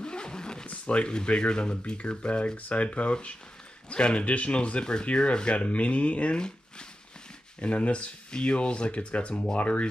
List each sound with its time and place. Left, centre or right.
0.0 s zipper: left
0.8 s speech: left
2.5 s speech: left
6.3 s speech: left
7.6 s speech: left
8.3 s speech: left